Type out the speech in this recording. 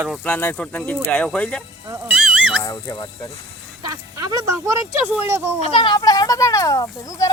રોટલા નહીં છોડતા કે ગાયો ખોઈ જાય. મારા છે વાત કરી. આપણે બપોરે જ ચો છોડે કહું. આપણે હેડો તાણ ભેગું.